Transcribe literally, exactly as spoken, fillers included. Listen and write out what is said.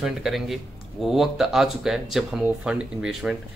करेंगे। वो वक्त आ चुका है जब हम वो फंड इन्वेस्टमेंट।